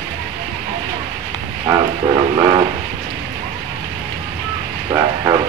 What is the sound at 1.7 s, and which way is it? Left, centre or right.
Train, centre.